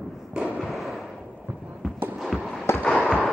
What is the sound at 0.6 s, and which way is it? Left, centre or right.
Fireworks, centre.